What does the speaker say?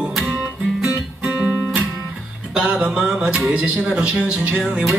爸爸妈妈、姐姐现在都全心全力为。